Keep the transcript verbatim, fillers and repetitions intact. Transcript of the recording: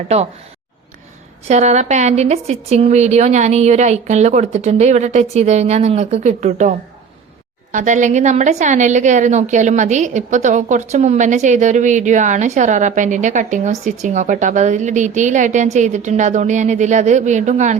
കേട്ടോ. Sharara പാൻറ്റിന്റെ stitching video ഞാൻ ഈ ഒരു ഐക്കണിൽ കൊടുത്തിട്ടുണ്ട്. ഇവിടെ ടച്ച് ചെയ്ത് കഴിഞ്ഞാൽ നിങ്ങൾക്ക് കിട്ടും കേട്ടോ. അതല്ലെങ്കിൽ നമ്മുടെ ചാനലിൽ കയറി നോക്കിയാലും മതി. ഇപ്പോൾ കുറച്ച് മുമ്പ് തന്നെ ചെയ്ത ഒരു വീഡിയോ ആണ് ഷറാറ പാൻറ്റിന്റെ കട്ടിങ്ങും സ്റ്റിച്ചിങ്ങും ഒക്കെ കേട്ടോ. അപ്പോൾ അതിൽ ഡീറ്റെയിൽ ആയിട്ട് ഞാൻ ചെയ്തിട്ടുണ്ട്. അതുകൊണ്ട് ഞാൻ ഇതിലത് വീണ്ടും കാണിച്ചു.